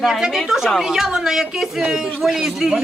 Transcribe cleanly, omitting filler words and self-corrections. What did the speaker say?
Це не то, що влияло на якесь волеизлияние.